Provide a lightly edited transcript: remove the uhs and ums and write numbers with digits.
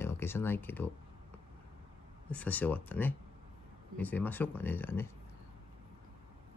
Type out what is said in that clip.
わけじゃないけど、刺し終わったね。見せましょうかね、じゃあね。